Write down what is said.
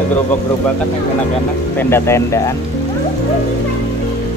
Gerobak-gerobakan yang enak-enak, tenda-tendaan.